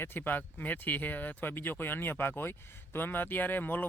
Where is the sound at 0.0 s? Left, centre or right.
Left.